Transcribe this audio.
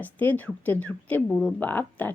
আস্তে ধুকতে ধুকতে বুড়ো বাপ তার।